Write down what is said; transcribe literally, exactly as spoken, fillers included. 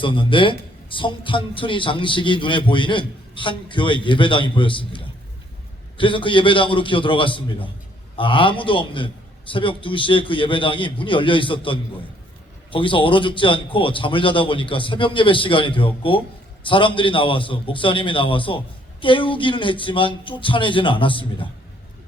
있었는데 성탄트리 장식이 눈에 보이는 한 교회 예배당이 보였습니다. 그래서 그 예배당으로 기어 들어갔습니다. 아무도 없는 새벽 두 시에 그 예배당이 문이 열려 있었던 거예요. 거기서 얼어 죽지 않고 잠을 자다 보니까 새벽 예배 시간이 되었고 사람들이 나와서, 목사님이 나와서 깨우기는 했지만 쫓아내지는 않았습니다.